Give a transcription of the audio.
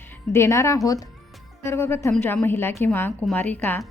देणार आहोत. सर्वप्रथम ज्या महिला किंवा कुमारिका.